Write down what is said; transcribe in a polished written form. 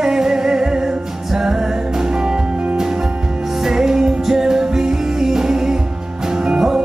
Time. Saint Genevieve.